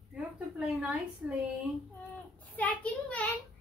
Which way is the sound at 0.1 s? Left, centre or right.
Centre.